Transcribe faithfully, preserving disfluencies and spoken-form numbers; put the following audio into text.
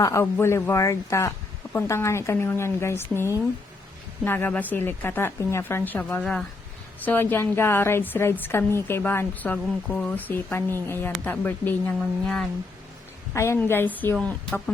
Baao Boulevard ta papunta nga ni kami ngunyan guys ning Naga Basilica ta Peñafrancia baga. So ayan ga rides rides kami kay bahan ko sa agum ko si Paning, ayan ta birthday niya ngunyan. Ayan guys yung papunta.